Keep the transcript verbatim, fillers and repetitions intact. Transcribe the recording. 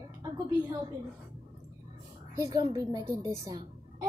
I'm gonna be helping. He's gonna be making this sound.